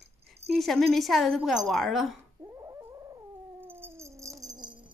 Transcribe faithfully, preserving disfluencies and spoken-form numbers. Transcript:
那个小妹妹吓得都不敢玩了。